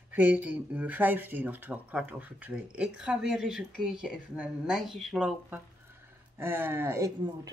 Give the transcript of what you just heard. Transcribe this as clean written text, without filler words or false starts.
14:15, oftewel 2:15. Ik ga weer eens een keertje even met mijn meisjes lopen. Ik moet